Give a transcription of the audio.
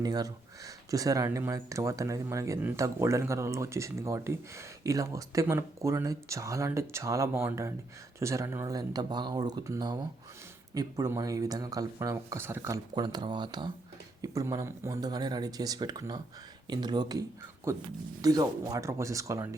గారు చూసారా అండి, మనకి తర్వాత అనేది మనకి ఎంత గోల్డెన్ కలర్లో వచ్చేసింది. కాబట్టి ఇలా వస్తే మనకు కూర అనేది చాలా అంటే చాలా బాగుంటుందండి. చూసారా అండి, మనలో ఎంత బాగా ఉడుకుతుందో. ఇప్పుడు మనం ఈ విధంగా కలుపుకున్న ఒక్కసారి కలుపుకున్న తర్వాత ఇప్పుడు మనం ముందుగానే రెడీ చేసి పెట్టుకున్న ఇందులోకి కొద్దిగా వాటర్ పోసేసుకోవాలండి.